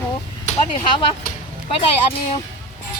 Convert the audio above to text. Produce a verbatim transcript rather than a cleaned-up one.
วันนี้ถามว่า ไปได้อันนี้